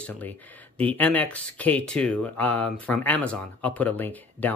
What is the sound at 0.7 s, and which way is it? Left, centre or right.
Speech, centre.